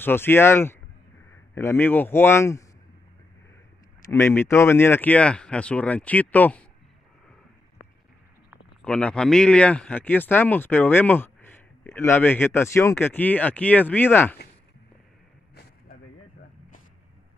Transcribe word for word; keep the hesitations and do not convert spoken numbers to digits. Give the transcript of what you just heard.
Social, el amigo Juan me invitó a venir aquí a, a su ranchito con la familia. Aquí estamos, pero vemos la vegetación que aquí, aquí es vida. La belleza.